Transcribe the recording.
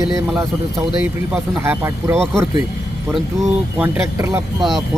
गेले मला असं वाटतं 14 एप्रिलपासून हा पाठपुरावा करतोय, परंतु कॉन्ट्रॅक्टरला फोन.